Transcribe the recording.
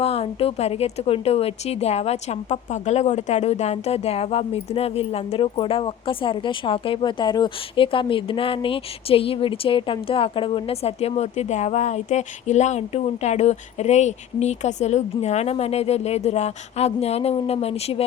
అంటూ పరిగెత్తుకుంటూ వచ్చి దేవా చంప పగలగొడతాడు. దాంతో దేవా, మిథున వీళ్ళందరూ కూడా ఒక్కసారిగా షాక్ అయిపోతారు. ఇక మిథునాని చెయ్యి విడిచేయటంతో అక్కడ ఉన్న సత్యమూర్తి దేవా అయితే ఇలా అంటూ ఉంటాడు, రే నీకు అసలు జ్ఞానం అనేదే లేదురా, ఆ జ్ఞానం ఉన్న మనిషివే.